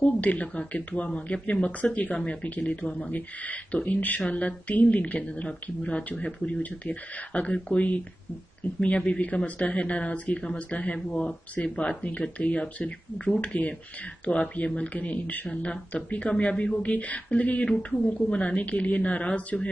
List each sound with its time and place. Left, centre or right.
0.0 s speech: left
3.1 s speech: left
15.4 s speech: left